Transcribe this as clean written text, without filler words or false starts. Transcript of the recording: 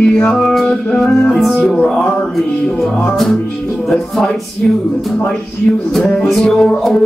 It's your army that fights you. It's your own.